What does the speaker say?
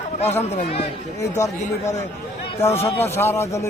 অশান্তি লাগে যাচ্ছে। এই দর দিলে পরে 1300 টাকা সার।